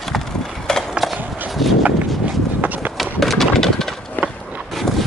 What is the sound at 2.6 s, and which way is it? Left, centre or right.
Run, right.